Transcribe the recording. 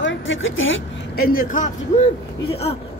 I said, what the heck? And the cops said, woo. He said, oh.